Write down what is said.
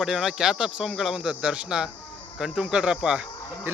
ಪಡೆಯೋಣ. ಕ್ಯಾತಪ್ಪ ಸ್ವಾಮಿಗಳ ಒಂದು ದರ್ಶನ ಕಣ್ತುಂಬ್ಕೊಳ್ರಪ್ಪ.